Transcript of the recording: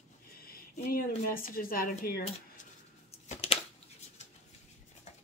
Any other messages out of here?